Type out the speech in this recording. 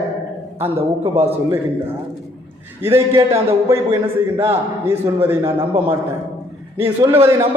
அந்த உக்பா சொல்லுகின்றார். இதை கேட்ட அந்த உபைபு என்ன செய்கின்றார்? நீ சொல்வதை நான் நம்ப மாட்டேன், நீ சொல்லுவதை நம்ப